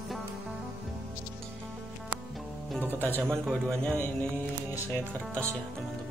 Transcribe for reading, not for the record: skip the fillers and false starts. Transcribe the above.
Untuk ketajaman dua-duanya ini sayat kertas ya teman-teman.